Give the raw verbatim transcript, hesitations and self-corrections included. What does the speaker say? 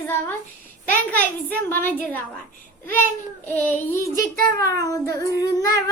Ceza var. Ben kaybetsem bana ceza var. Ve e, yiyecekler var orada, ürünler var.